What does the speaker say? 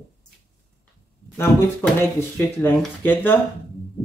Now I'm going to connect the straight line together.